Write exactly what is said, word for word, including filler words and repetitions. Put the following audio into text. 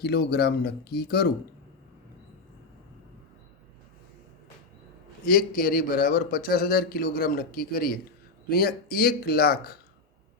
Kilogram નક્કી કરું, એક કેરી બરાબર પચાસ હજાર કિલોગ્રામ નક્કી કરીએ તો અહીંયા એક લાખ.